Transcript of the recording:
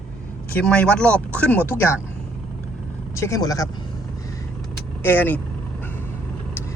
เข็มไมล์วัดรอบขึ้นหมดทุกอย่าง เช็คให้หมดแล้วครับ แอร์นี่